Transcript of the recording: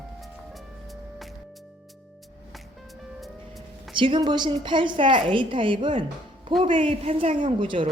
지금 보신 84A 타입은 4베이 판상형 구조로